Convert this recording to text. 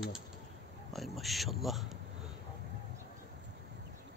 Ay maşallah.